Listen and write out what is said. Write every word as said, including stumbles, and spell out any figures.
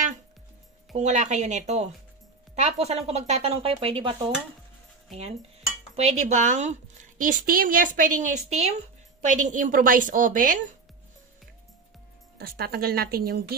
Kung wala kayo nito. Tapos, alam ko magtatanong kayo, pwede ba tong, ayan, pwede bang i-steam? Yes, pwedeng i-steam. Pwedeng improvise oven. Tapos, tatanggal natin yung